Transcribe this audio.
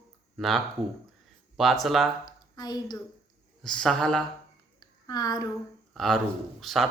नाकू. पाचला? ಐದು. सहाला? ಆರು. आरू. सात.